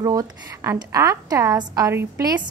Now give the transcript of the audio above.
Growth and act as a replacement.